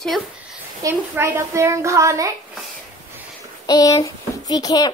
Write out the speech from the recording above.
YouTube. Name's right up there in comments. And if you can't